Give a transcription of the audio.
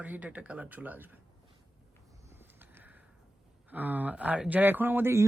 Hit একটা colour চলে আসবে। আর যারা এখন আমাদের